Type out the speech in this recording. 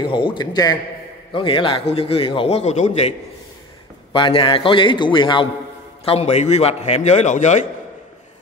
Hữu chỉnh trang, có nghĩa là khu dân cư hiện hữu cô chú anh chị. Và nhà có giấy chủ quyền hồng, không bị quy hoạch hẻm giới lộ giới.